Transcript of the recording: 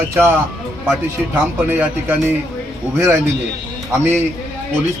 च्या पाठीशी ठामपणे या ठिकाणी उभे राहिलेले. आम्ही पोलीस.